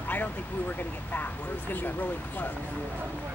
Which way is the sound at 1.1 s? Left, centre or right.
Left.